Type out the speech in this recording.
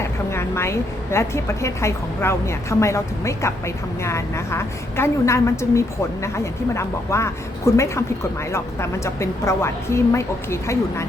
ทำงานไหม และที่ประเทศไทยของเราเนี่ยทำไมเราถึงไม่กลับไปทำงานนะคะ การอยู่นานมันจึงมีผลนะคะ อย่างที่มาดามบอกว่าคุณไม่ทำผิดกฎหมายหรอก แต่มันจะเป็นประวัติที่ไม่โอเค ถ้าอยู่นาน